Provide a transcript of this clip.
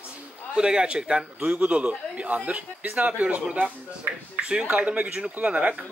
Bu da gerçekten duygu dolu bir andır. Biz ne yapıyoruz burada? Suyun kaldırma gücünü kullanarak